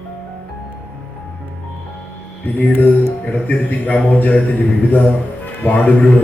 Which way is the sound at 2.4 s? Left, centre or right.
Left.